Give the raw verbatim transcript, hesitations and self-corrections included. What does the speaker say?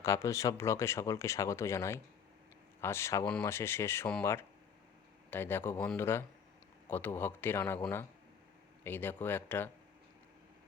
Couple সব ব্লকে সকলকে স্বাগত জানাই। আজ শ্রাবণ মাসের শেষ সোমবার, তাই দেখো বন্ধুরা কত ভক্তের আনাগোনা। এই দেখো একটা।